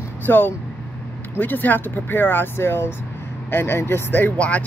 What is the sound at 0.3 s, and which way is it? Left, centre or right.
Speech, left.